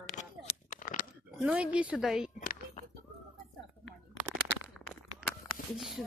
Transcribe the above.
Ну иди сюда. Иди сюда.